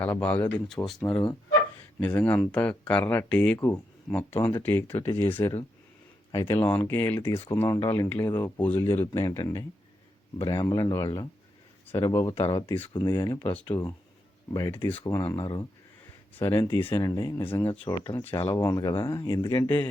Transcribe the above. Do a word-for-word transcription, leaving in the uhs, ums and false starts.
చాలా బాగా దీన్ని చూస్తున్నారు. నిజంగా అంతా కర్ర టేకు, మొత్తం అంతా టేకుతోటే చేశారు. అయితే లోనికి వెళ్ళి తీసుకుందాం అంటే వాళ్ళ ఇంట్లో ఏదో పూజలు జరుగుతున్నాయంటండి, బ్రాహ్మణులండి వాళ్ళు. సరే బాబు తర్వాత తీసుకుంది కానీ ఫస్ట్ బయట తీసుకోమని అన్నారు. సరే అని తీసానండి. నిజంగా చూడటానికి చాలా బాగుంది కదా. ఎందుకంటే.